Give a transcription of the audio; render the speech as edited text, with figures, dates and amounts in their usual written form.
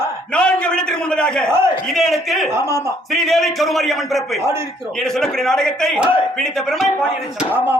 4 வருடத்திற்கு முன்பதாக இதே இடத்தில் ஸ்ரீதேவி கருமாரியம்மன் பிறப்பு என்று சொல்லக்கூடிய நாடகத்தை பிடித்த பெருமை பாடிய. ஆமா.